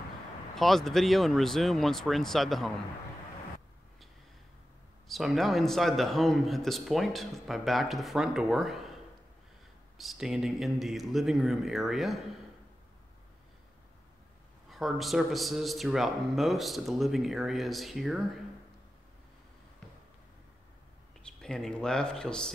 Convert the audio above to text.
Pause the video and resume once we're inside the home. So I'm now inside the home at this point with my back to the front door, standing in the living room area. Hard surfaces throughout most of the living areas here. Just panning left, you'll